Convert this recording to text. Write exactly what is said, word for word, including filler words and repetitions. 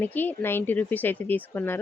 మనకి ninety rupees అయితే తీసుకున్నారు.